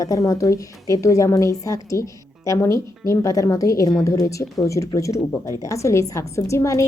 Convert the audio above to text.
পাতার মতোই তেতো যেমন এই শাকটি, তেমনই নিম পাতার মতোই এর মধ্যে রয়েছে প্রচুর প্রচুর উপকারিতা। আসলে শাকসবজি মানে